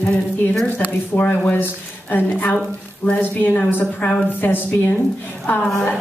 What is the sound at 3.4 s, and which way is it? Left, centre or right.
Speech, left.